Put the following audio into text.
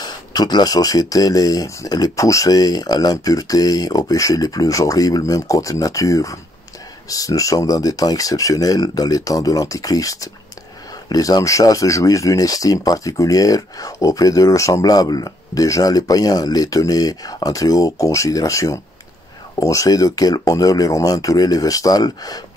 Toute la société les poussait à l'impureté, aux péchés les plus horribles, même contre nature. Nous sommes dans des temps exceptionnels, dans les temps de l'Antichrist. Les âmes chastes jouissent d'une estime particulière auprès de leurs semblables. Déjà les païens les tenaient en très haute considération. On sait de quel honneur les Romains entouraient les Vestales.